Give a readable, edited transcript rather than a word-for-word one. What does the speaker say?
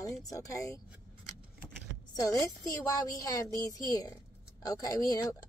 Okay. So let's see why we have these here. Okay, we have.